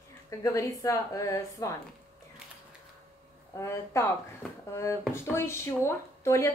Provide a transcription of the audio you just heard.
Как говорится, с вами. Так, что еще? Туалет.